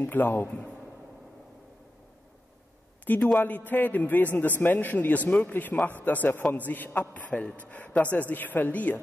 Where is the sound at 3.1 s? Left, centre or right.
Left.